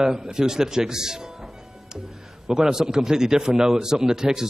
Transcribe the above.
A few slip jigs. We're going to have something completely different now, something that takes us